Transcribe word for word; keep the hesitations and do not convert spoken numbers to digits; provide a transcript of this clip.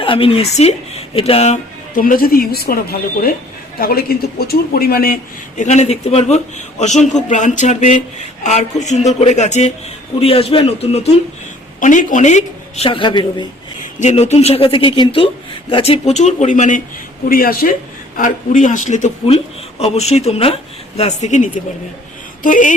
আমি নিয়ে এসেছি। এটা তোমরা যদি ইউজ করো ভালো করে, তাহলে কিন্তু প্রচুর পরিমাণে এখানে দেখতে পারবো অসংখ্য ব্রাঞ্চ ছাড়বে আর খুব সুন্দর করে গাছে কুড়ি আসবে আর নতুন নতুন অনেক অনেক শাখা বেরোবে। যে নতুন শাখা থেকে কিন্তু গাছে প্রচুর পরিমাণে কুড়ি আসে, আর কুড়ি আসলে তো ফুল অবশ্যই তোমরা গাছ থেকে নিতে পারবে। তো এই।